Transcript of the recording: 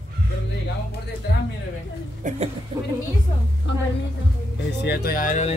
Pero le llegamos por detrás, mire, ve. Permiso. Con permiso. Es cierto, ya era la